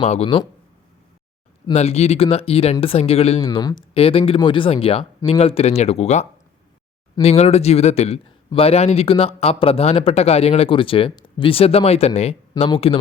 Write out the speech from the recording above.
ആകുന്നു. നൽകിയിരിക്കുന്ന ഈ രണ്ട് സംഖ്യകളിൽ നിന്നും ഏതെങ്കിലും ഒരു സംഖ്യ നിങ്ങൾ തിരഞ്ഞെടുക്കുക. നിങ്ങളുടെ ജീവിതത്തിൽ വരാനിരിക്കുന്ന ആ പ്രധാനപ്പെട്ട കാര്യങ്ങളെക്കുറിച്ച് വിശദമായി തന്നെ നമുക്കിന്ന്.